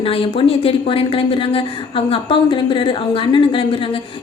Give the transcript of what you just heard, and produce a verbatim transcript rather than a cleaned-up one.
நான் என் பொண்ணையை தேடி போகிறேன்னு கிளம்பிடுறாங்க. அவங்க அப்பாவும் கிளம்பிடுறாரு, அவங்க அண்ணனும் கிளம்பிடுறாங்க.